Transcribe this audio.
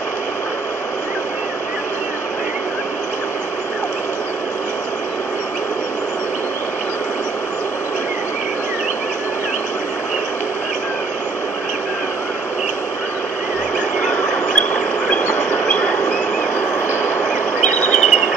(no speech)